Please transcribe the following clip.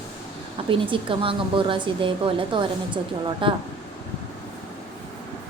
അപ്പോൾ ഇനി ചിക്കൻ വാങ്ങുമ്പോൾ ഒരു പ്രാവശ്യം ഇതേപോലെ തോരൻ വെച്ച് നോക്കിയോളൂ കേട്ടോ.